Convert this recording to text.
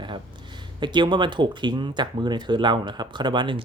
นะครับ skill เมื่อมันถูกทิ้งจากมือใน turn เรานะครับ counter blast หนึ่ง